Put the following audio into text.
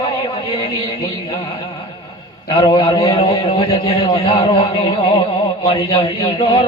મારી તારો આવેલો મુજ તેનો ધારો મેળ્યો, મારી જહરીનો.